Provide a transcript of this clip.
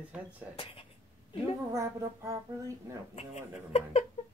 His headset. Do you ever wrap it up properly? No, you know what? Never mind.